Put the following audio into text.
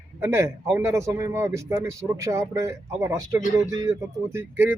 અને આવનારા સમયમાં વિસ્તારની સુરક્ષા આપણે આવા રાષ્ટ્ર વિરોધી તત્વોથી કઈ રીતે.